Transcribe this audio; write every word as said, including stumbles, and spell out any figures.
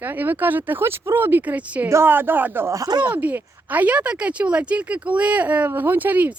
І ви кажете, хоч пробі кричи. Да, да, да. Пробі. А я таке чула тільки коли е, в Гончарівці.